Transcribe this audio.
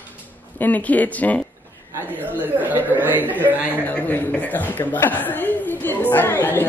In the kitchen. I just looked the other way because I didn't know who you was talking about. See, you did the same.